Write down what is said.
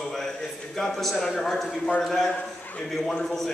if God puts that on your heart to be part of that, it'd be a wonderful thing.